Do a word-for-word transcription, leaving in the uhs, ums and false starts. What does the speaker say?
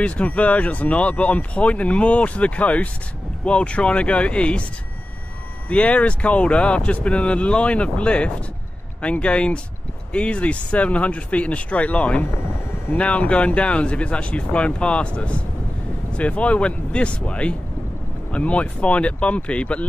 Convergence or not, but I'm pointing more to the coast while trying to go east. The air is colder. I've just been in a line of lift and gained easily seven hundred feet in a straight line. Now I'm going down as if it's actually flown past us. So if I went this way, I might find it bumpy, but